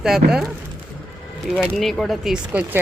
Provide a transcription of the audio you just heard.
తాత ఇవన్నీ కూడా తీసుకొచ్చాడు.